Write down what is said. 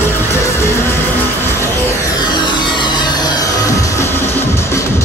(no speech)